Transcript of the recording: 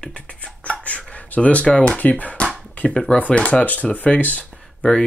So this guy will keep it roughly attached to the face. Very